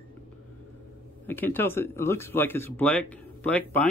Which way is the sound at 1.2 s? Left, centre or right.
Centre.